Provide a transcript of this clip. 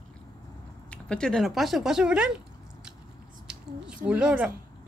Lepas tu dah nak puasa. Puasa berapa, Dan? 10 dah.